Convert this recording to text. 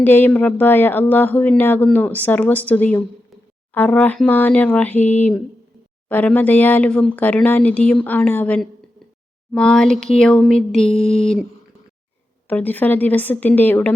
ന്റെയും റബ്ബായ അല്ലാഹുവിനാകുന്നു സർവ്വസ്തുതിയും. അർറഹ്മാനിർറഹീം. പരമദയാലുവും കരുണാനിധിയും ആണ് അവൻ. മാലികി യൗമിദ്ദീൻ. പ്രതിഫല ദിവസത്തിന്റെ.